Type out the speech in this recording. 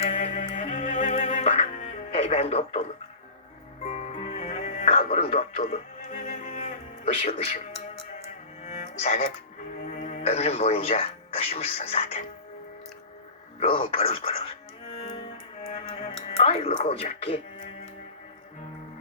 Bak, heyben dop dolu. Kalburun dop dolu. Işıl ışıl. Sen hep ömrün boyunca taşımışsın zaten. Ruhun pırıl pırıl. Ayrılık olacak ki.